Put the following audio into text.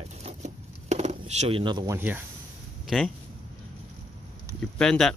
Show you another one here. Okay, you bend that